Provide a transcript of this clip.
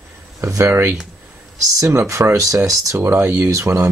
A very similar process to what I use when I